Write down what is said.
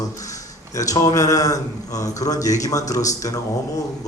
예, 처음에는 그런 얘기만 들었을 때는 어머.